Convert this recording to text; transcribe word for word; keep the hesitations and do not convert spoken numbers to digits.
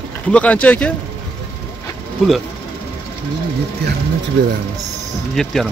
Puli qancha aka? Puli Yetti yarimgacha beramiz. Yetti yarim.